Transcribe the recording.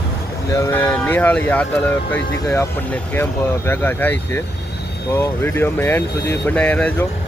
એટલે હવે નિહાળીએ આગળ કઈ જગ્યાએ આપણને કેમ્પ ભેગા થાય છે. તો વિડીયોમાં એન્ડ સુધી બનાવી રહેજો.